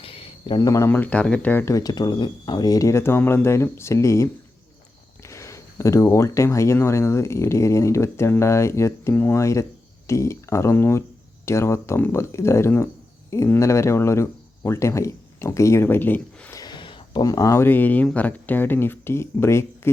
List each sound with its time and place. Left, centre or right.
0.6 s speech: left
0.9 s speech: left
1.6 s speech: left
5.3 s speech: left
15.8 s speech: left
16.6 s a sound: left
17.2 s speech: left
17.6 s speech: left